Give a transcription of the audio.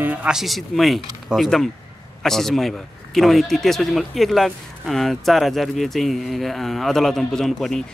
आशिषमय, एकदम आशिषमय भयो। किनभने त्यसपछि मैले 1,04,000 रुपियाँ चाहिँ अदालतमा बुझाउनु पर्ने।